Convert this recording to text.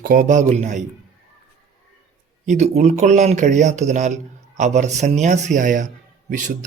കോപാകുലനായി. ഇത് ഉൾക്കൊള്ളാൻ കഴിയാത്തതിനാൽ അവർ സന്യാസിയായ വിശുദ്ധ.